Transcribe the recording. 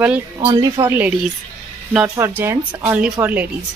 Only for ladies, not for gents, only for ladies.